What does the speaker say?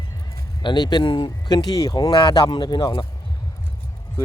อันนี้เป็นพื้นที่ของนาดำนะพี่น้องเนาะ พื